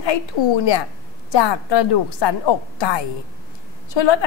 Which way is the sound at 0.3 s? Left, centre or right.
Left.